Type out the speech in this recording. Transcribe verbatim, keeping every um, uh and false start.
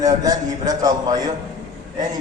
Lerden ibret almayı, en